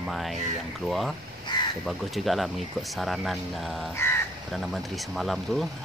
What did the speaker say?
Ramai yang keluar. So bagus jugalah mengikut saranan Perdana Menteri semalam tu.